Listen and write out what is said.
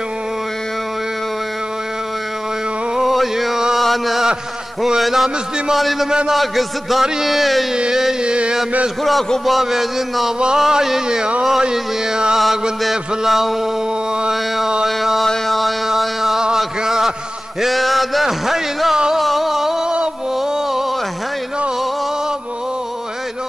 ولا مسلماني لمناك ستاري مشكورة كوبا فيزن نواي گنده فلاو يا ده هيلو هيلو.